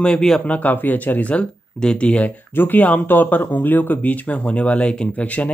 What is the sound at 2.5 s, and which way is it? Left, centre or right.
Speech, left.